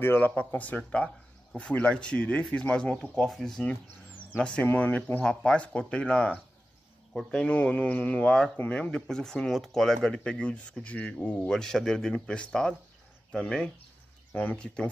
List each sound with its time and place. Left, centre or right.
0.0 s speech: left
0.3 s speech: centre
4.4 s speech: centre
11.4 s speech: centre